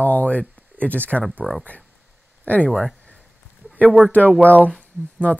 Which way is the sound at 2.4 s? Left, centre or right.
Left.